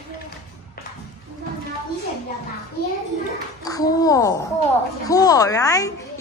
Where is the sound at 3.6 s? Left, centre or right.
Centre.